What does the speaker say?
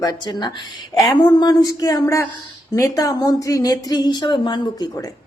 পারছেন না, এমন মানুষকে আমরা নেতা, মন্ত্রী, নেত্রী হিসাবে মানব কি করে?